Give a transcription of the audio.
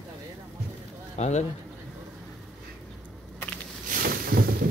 Ándale.